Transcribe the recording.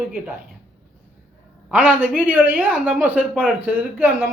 தூக்கிட்டாங்க. ஆனால் அந்த வீடியோலையும் அந்த அம்மா செருப்பால் அடிச்சது இருக்குது, அந்த.